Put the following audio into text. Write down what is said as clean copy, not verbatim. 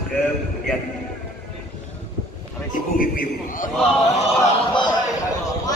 Kemudian ibu-ibu.